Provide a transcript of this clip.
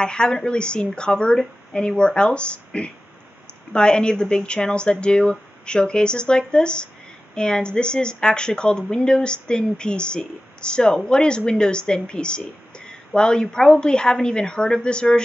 I haven't really seen covered anywhere else by any of the big channels that do showcases like this. And this is actually called Windows Thin PC. So, what is Windows Thin PC? Well, you probably haven't even heard of this version.